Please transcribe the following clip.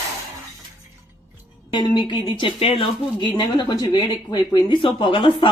నేను మీకు ఇది చెప్పే లోపు గిన్నె కూడా కొంచెం వేడి ఎక్కువైపోయింది. సో పొగలొస్తా.